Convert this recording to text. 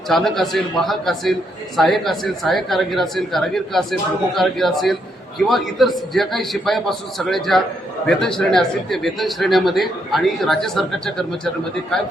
चालक असेल, वाहक असेल, सहाय्यक असेल, सहाय्यक कारागीर असेल, कारागीर का असेल, प्रमुख कारागीर असेल किंवा इतर ज्या काही शिपायापासून सगळ्या ज्या वेतन श्रेण्या असतील, त्या वेतन श्रेण्यामध्ये आणि राज्य सरकारच्या कर्मचाऱ्यांमध्ये काय